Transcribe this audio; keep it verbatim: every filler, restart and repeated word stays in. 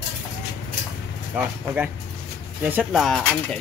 Rồi ok, dây xích là anh chị.